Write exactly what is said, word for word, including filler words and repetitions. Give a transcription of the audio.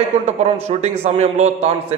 Vaikunthapuram shooting సమయంలో తాను.